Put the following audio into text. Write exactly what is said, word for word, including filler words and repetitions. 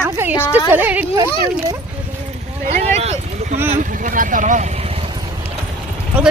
ಆಗ ಎಷ್ಟು ಸಲ ಎಡಿಟ್ ಮಾಡ್ತೀನಿ ಅಂದ್ರೆ ಬೆಳಿಬೇಕು. ಹ್ಮ್. ಅದು.